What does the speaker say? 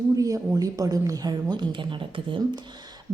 சூரிய ஒளிப்படும் நிகழ்வும் இங்கே நடக்குது.